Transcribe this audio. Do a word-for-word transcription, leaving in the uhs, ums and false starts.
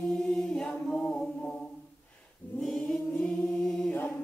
Momo, ni ni.